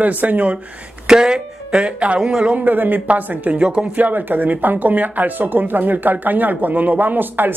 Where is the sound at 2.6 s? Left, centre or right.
Right.